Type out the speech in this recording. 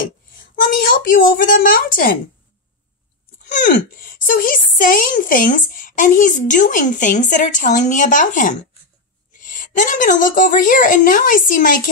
Let me help you over the mountain. So he's saying things and he's doing things that are telling me about him. Then I'm going to look over here and now I see my